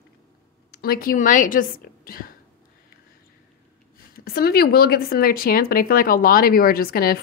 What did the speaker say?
Like, you might just, some of you will give this another chance, but I feel like a lot of you are just going to